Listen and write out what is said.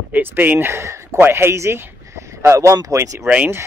It's been quite hazy. At one point it rained.